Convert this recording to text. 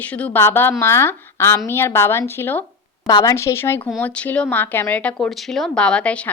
শুধু বাবা, মা, আমি আর বাবান ছিল। বাবান সেই সময় ঘুমোচ্ছিল, মা ক্যামেরাটা করছিল, বাবা তাই।